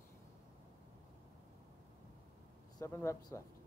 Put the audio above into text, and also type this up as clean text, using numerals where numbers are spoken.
7 reps left.